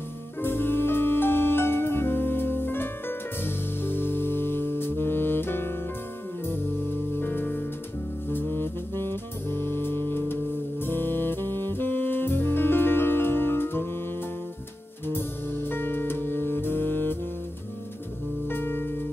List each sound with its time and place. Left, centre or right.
0.4 s music: left
7.2 s music: left
8.3 s saxophone: left
15.4 s music: left
18.5 s music: left